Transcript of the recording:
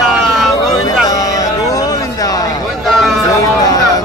Govinda Govinda Govinda.